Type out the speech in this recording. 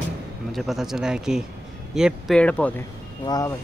मुझे पता चला है कि ये पेड़ पौधे, वाह भाई।